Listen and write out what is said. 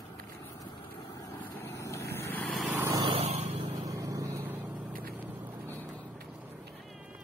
(no speech)